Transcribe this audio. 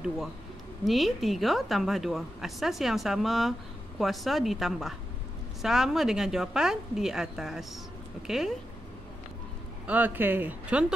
2. Ni 3 tambah 2. Asas yang sama, kuasa ditambah. Sama dengan jawapan di atas. Okey. Okey, contoh.